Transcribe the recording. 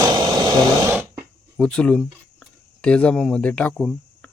त्याला उचलून तेजाबामध्ये टाकून.